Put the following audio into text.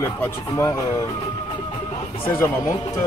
Il est pratiquement 16h ma montre.